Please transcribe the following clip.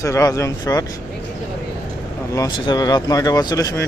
রাজহংস 8। আর লঞ্চটি ছাড়বে রাত 9টা 45 মিনিট।